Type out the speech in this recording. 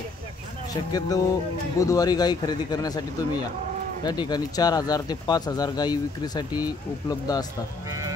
शक्यतो बुधवारी गाई खरेदी करण्यासाठी तुम्ही या. या ठिकाणी 4000 ते 5000 गाई विक्रीसाठी उपलब्ध असतात.